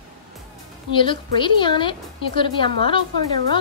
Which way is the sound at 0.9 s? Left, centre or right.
Centre.